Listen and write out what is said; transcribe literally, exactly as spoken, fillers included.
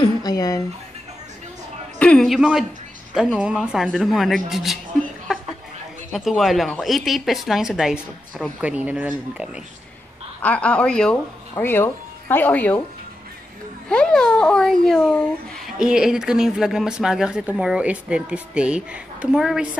Ayan. Yung mga, ano, mga sandal ng mga nag-gym. Natuwa lang ako. eighty-eight pesos lang yung sa Daiso. Sa Rob kanina na nandun kami. Ah, uh, Oreo? Oreo? Hi, Oreo. Hello, Oreo! I-edit ko na yung vlog na mas maaga kasi tomorrow is dentist day. Tomorrow is